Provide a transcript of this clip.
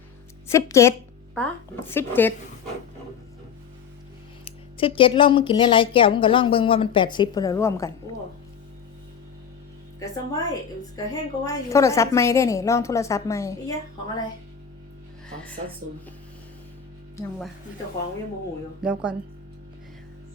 17 ปะ 17 17ลองมึงกินหลายๆแก้วมึงก็ลองเบิ่งว่ามัน80พุ่นละร่วมกัน โอ้กะซ้ำไว้กะแห้งก็ไหวอยู่ โทรศัพท์ใหม่เด้นี่ลองโทรศัพท์ใหม่ ไอ้ยะของอะไร ของซัมซุง ยังวะ เจ้าของยังโมโหอยู่ เดี๋ยวก่อน